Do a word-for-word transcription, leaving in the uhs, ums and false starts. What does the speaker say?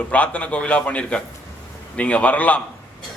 பிரார்த்தனை கோவிலாக பண்ணியிருக்காங்க. நீங்கள் வரலாம்.